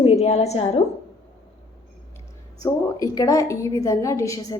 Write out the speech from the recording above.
మిరియాల చారు. సో ఇక్కడ ఈ విధంగా డిషెస్.